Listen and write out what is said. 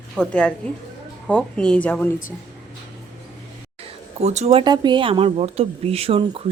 হতে আর কি, হোক নিয়ে যাব নিচে। কচুবাটা পেয়ে আমার বর তো ভীষণ খুশি।